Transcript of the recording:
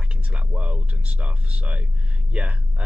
Back into that world and stuff. So yeah.